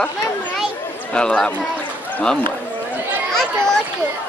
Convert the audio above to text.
Mamãe. Olha lá, mamãe.